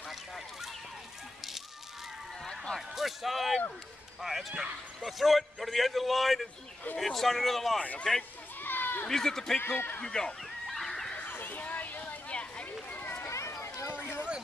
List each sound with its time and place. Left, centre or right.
2.9 s a man's voice: centre
8.5 s a sound: left
9.0 s a man's voice: centre
9.7 s speech: left
10.0 s a man's voice: centre
10.7 s a sound: centre
11.1 s a sound: left
12.9 s run: left
13.2 s run: left
13.9 s chatter: left